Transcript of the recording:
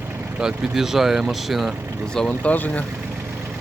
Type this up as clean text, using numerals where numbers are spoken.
Так, під'їжджає машина до завантаження.